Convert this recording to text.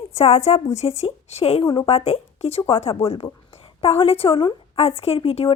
যা যা বুঝেছি সেই অনুপাতে কিছু কথা বলবো। তাহলে চলুন আজকের ভিডিও।